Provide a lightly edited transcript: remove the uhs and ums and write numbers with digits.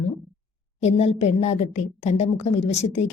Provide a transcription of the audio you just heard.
എന്നാൽ പെണ്ണാകട്ടെ തന്റെ മുഖം ഇരുവശത്തേക്ക്.